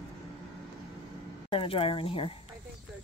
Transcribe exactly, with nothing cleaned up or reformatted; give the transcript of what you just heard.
Turn a dryer in here. I think the